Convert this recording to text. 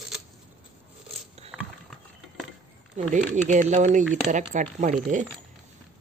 ನೋಡಿ, ಈಗ ಎಲ್ಲವನ್ನು ಈ ಥರ ಕಟ್ ಮಾಡಿದೆ.